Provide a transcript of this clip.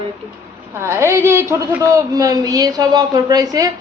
হ্যাঁ, এই যে ছোটো ছোটো ইয়ে সব অফার প্রাইসে।